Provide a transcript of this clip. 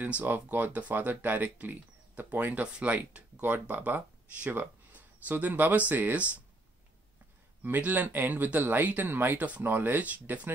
Of God the Father directly, the point of light, God Baba Shiva. So then Baba says, middle and end with the light and might of knowledge, definitely.